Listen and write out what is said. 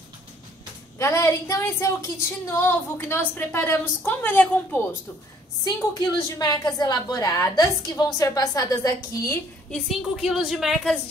Galera, então esse é o kit novo que nós preparamos. Como ele é composto? 5 quilos de marcas elaboradas, que vão ser passadas aqui, e 5 quilos de marcas